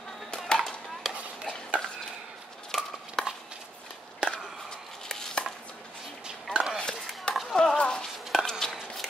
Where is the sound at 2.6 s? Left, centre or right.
Centre.